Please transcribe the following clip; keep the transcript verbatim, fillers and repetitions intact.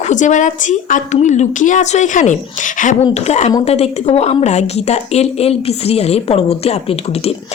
খুঁজে বেড়াচ্ছি আর তুমি লুকিয়ে আছো এখানে। হ্যাঁ বন্ধুরা, এমনটা দেখতে পাবো আমরা গীতা এল এল বি সিরিয়ালের পরবর্তী আপডেটগুলিতে।